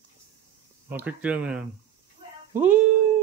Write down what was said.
맛있게. 우!